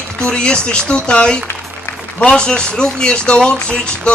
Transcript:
Który jesteś tutaj, możesz również dołączyć do